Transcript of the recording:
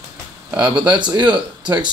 But that's it.